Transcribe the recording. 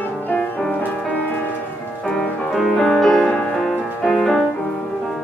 (no speech)